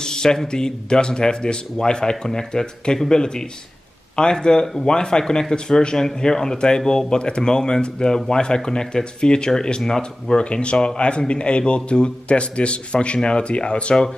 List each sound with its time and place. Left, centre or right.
0.0 s a man's voice: centre
10.4 s a man's voice: left